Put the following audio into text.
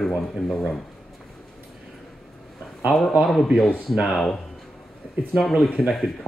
Everyone in the room. Our automobiles now, it's not really connected.